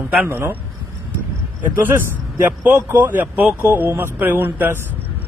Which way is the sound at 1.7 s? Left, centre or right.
Right.